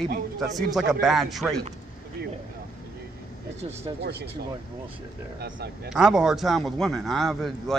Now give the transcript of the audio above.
That seems like a bad trait. Yeah. That's just too much bullshit there. I have a hard time with women. I have a,